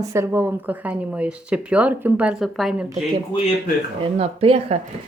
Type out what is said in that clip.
Konserwową, kochani moi, szczypiorkiem bardzo fajnym takim. Dziękuję, pycha. No, pycha.